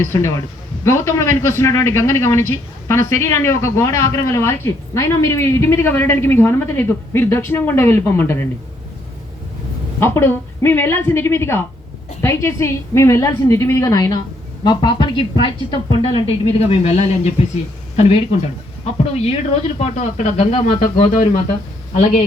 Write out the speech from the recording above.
చేస్తుండేవాడు. గౌతముడు వెనుకొస్తున్నటువంటి గంగని గమనించి తన శరీరాన్ని ఒక గోడ ఆగ్రహంలో వాల్చి, నాయనా మీరు ఇటు మీదుగా వెళ్ళడానికి మీకు అనుమతి లేదు, మీరు దక్షిణం గుండా వెళ్ళిపోమంటారండి. అప్పుడు మేము వెళ్ళాల్సింది ఇటు మీదుగా, దయచేసి మేము వెళ్ళాల్సింది ఇటు మీదుగా నాయన, మా పాపానికి ప్రాయశ్చిత్తం పొందాలంటే ఇటు మీదుగా మేము వెళ్ళాలి అని చెప్పేసి తను వేడుకుంటాడు. అప్పుడు 7 రోజుల పాటు అక్కడ గంగామాత, గోదావరి మాత అలాగే.